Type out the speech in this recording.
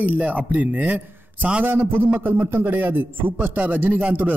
இல்லை அப்படின்னு சாதாரண பொதுமக்கள் மட்டும் கிடையாது, சூப்பர் ஸ்டார் ரஜினிகாந்தோட